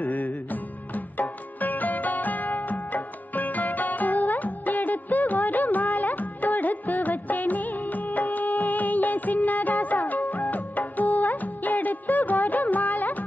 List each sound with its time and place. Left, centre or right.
0.0 s music: left